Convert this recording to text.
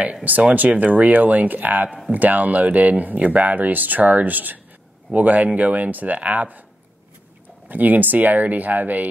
So once you have the Reolink app downloaded, your battery's charged, we'll go ahead and go into the app. You can see I already have a